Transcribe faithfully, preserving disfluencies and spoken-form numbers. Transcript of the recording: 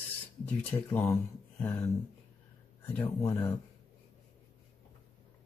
Do take long, and I don't want to.